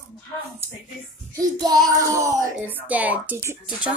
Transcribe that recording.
He dead. It's dead. Did y'all?